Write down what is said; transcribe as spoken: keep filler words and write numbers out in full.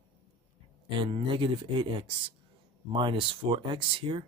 And negative eight x minus four x here.